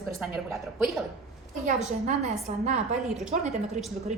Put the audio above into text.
Використання регулятора. Поїхали! Я вже нанесла на палітру чорний, темно-коричневий, коричневий.